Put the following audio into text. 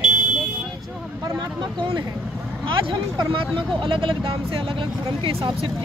देखिए, जो हम परमात्मा कौन है? आज हम परमात्मा को अलग अलग नाम से, अलग अलग धर्म के हिसाब से।